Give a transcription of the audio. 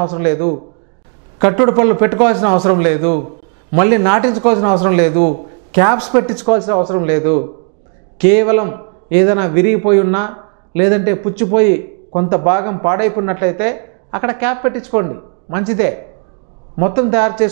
అవసరం లేదు, కట్టుడు పళ్ళు పెట్టుకోవాల్సిన అవసరం లేదు, మళ్ళీ నాటించుకోవాల్సిన అవసరం లేదు, క్యాప్స్ పెట్టించుకోవాల్సిన అవసరం లేదు. కేవలం ఏదైనా విరిగిపోయి ఉన్నా లేదంటే పుచ్చిపోయి కొంత భాగం పాడైపోయినట్లయితే అక్కడ క్యాప్ పెట్టించుకోండి, మంచిదే. మొత్తం తయారు.